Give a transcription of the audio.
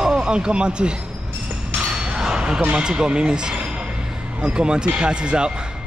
Oh, Uncle Monty. Uncle Monty go mimis. Uncle Monty passes out.